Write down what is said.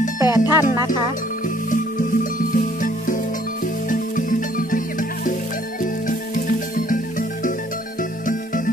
8 ท่านนะคะ